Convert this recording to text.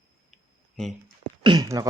นี่ แล้วก็